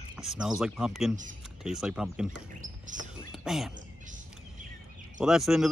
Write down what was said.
Smells like pumpkin, tastes like pumpkin. Man. Well, that's the end of